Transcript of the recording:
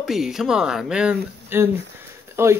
Come on, man. And, like,